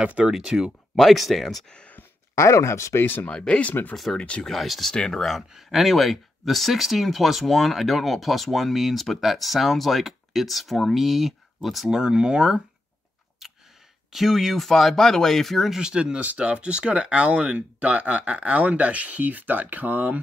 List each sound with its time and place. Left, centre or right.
0.0 s speech: right
0.3 s speech: centre
1.7 s speech: left
2.3 s speech: left
3.3 s speech: left
3.9 s speech: centre
4.2 s speech: centre
4.5 s speech: centre
4.9 s speech: centre
5.5 s speech: centre
12.0 s speech: centre
13.4 s a sound: centre
14.1 s speech: centre
15.8 s speech: centre; by 20.2 s right